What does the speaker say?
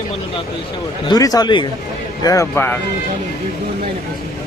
म्हणून आता शेवट. दुरी चालू आहे का? ए बा.